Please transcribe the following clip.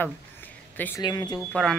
तो इसलिए मुझे ऊपर आना।